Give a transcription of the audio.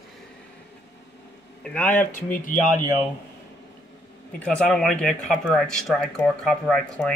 And I have to mute the audio because I don't want to get a copyright strike or a copyright claim.